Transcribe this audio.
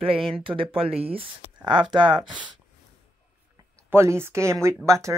to the police after police came with